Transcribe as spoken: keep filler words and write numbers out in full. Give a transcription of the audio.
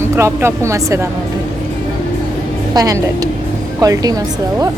Crop top ಮಸ್ತ್ ಅದ ನೋಡ್ರಿ, five hundred. Quality ಮಸ್ತ್ ಅದಾವು.